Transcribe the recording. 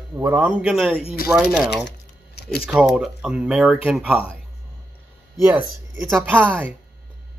What I'm gonna eat right now is called American Pie. Yes, it's a pie.